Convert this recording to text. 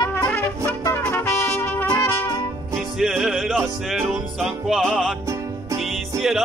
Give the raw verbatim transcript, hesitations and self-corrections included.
Quisiera ser un San Juan, quisiera.